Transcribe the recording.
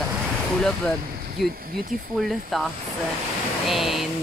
Full of beautiful thoughts and